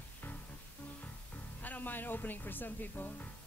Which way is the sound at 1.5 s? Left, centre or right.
Left.